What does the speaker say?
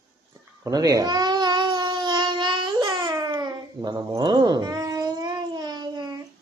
కొనరే మనము.